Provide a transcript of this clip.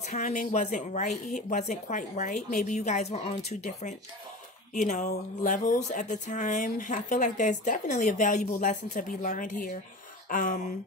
Timing wasn't right. It wasn't quite right. Maybe you guys were on two different, you know, levels at the time. I feel like there's definitely a valuable lesson to be learned here.